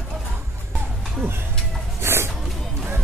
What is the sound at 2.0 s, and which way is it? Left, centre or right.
Music, right.